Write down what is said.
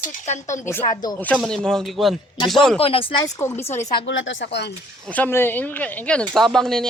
Kanton gisado. Unsa man imong gikuan? Bisol. Nagkuan ko, nag-slice ko og bisol, isagol na to sa kuang. Unsa man ni ingka nagtabang ni.